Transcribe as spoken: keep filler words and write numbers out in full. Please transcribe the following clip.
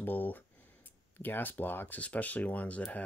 Gas blocks, especially ones that have